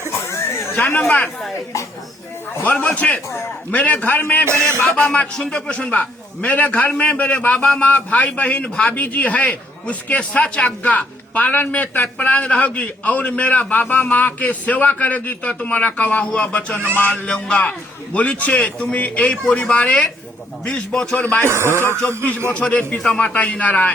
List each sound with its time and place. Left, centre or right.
0.3 s a sound: left
2.6 s a man's voice: left
4.4 s speech: right
4.9 s a man's voice: left
17.2 s speech: centre
17.6 s a man's voice: left
21.2 s a man's voice: left
21.5 s speech: right
22.5 s a man's voice: left